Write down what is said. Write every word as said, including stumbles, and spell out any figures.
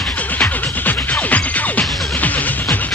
(no speech)